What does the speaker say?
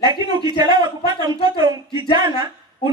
Lakini ukichelewa kupata mtoto kijana.